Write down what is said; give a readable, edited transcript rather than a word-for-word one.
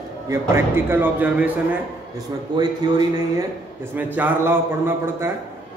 ये practical observation है, इसमें कोई थ्योरी नहीं है, इसमें चार लॉ पढ़ना पड़ता है।